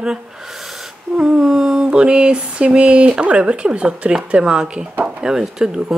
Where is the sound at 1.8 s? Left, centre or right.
Centre.